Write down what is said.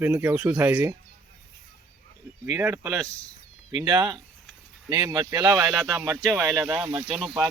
એનું કેવું શું થાય છે? વિરાટ પ્લસ ભીંડા ને પહેલાં વાયેલા હતા, મરચાં વાયેલા હતા. મરચાંનો પાક.